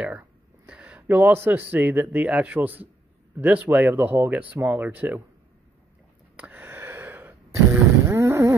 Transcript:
You'll also see that the actual this way of the hole gets smaller too.